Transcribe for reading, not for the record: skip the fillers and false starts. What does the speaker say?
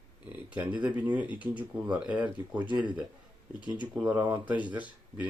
Kendi de biniyor. İkinci kulvar eğer ki Kocaeli'de ikinci kulvar avantajdır.